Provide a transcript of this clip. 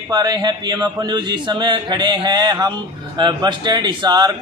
पा रहे हैं PMF news. इस समय खड़े हैं हम बस स्टैंड हिसार।